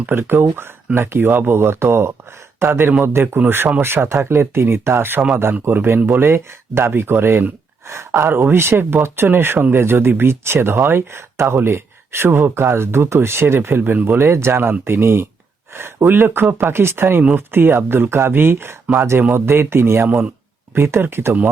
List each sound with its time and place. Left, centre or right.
0.0 s speech: right
14.2 s speech: right
18.9 s speech: right
20.1 s speech: right
20.7 s speech: right